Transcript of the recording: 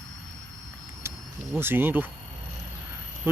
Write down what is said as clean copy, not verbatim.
โอ้สีนี้ดู